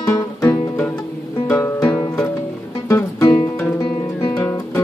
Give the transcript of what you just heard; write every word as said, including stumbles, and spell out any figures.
They don't even have a beard, but they keep their.